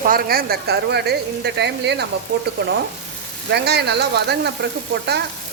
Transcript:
பாருங்கள், இந்த கருவாடு இந்த டைம்லேயே நம்ம போட்டுக்கணும். வெங்காயம் நல்லா வதங்கின பிறகு போட்டால்